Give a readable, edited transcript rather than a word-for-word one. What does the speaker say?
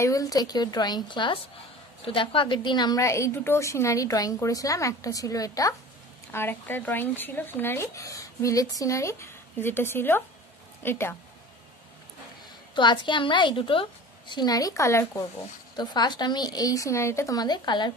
I will take your drawing class. তো দেখো, আগের দিন আমরা এই দুটো সিনারি ড্রয়িং করেছিলাম, একটা ছিল এটা আর একটা ড্রয়িং ছিল scenery, village scenery, যেটা ছিল এটা। তো আজকে আমরা এই দুটো সিনারি কালার করব। তো ফার্স্ট আমি এই সিনারিটা তোমাদের কালার।